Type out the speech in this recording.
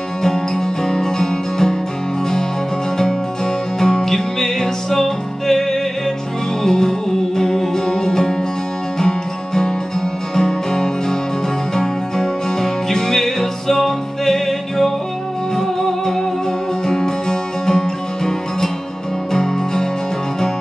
Give me something true. Give me something yours.